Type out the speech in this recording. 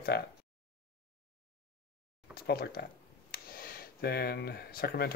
That. It's spelled like that. Then Sacramento.